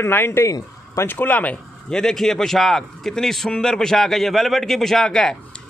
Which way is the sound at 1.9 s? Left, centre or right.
Centre.